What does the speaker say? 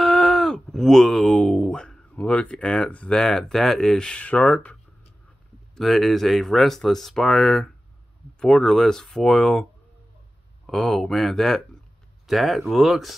Whoa. Look at that. That is sharp. That is a Restless Spire. Borderless foil. Oh man, that looks